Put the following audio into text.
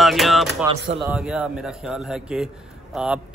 आ गया पार्सल, आ गया। मेरा ख्याल है कि आप।